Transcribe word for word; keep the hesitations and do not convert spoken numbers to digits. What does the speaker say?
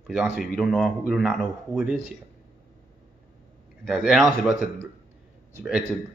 Because honestly, we don't know, we do not know who it is yet. That's, and honestly, but it's a, it's a.